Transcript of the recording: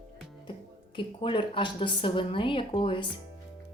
Такий колір аж до сивини якоїсь.